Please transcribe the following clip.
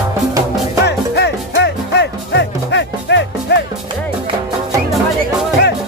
Hey, hey, hey, hey, hey, hey, hey, hey.